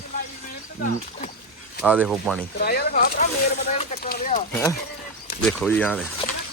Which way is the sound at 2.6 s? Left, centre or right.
Left.